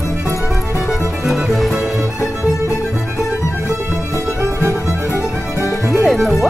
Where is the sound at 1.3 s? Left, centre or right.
Centre.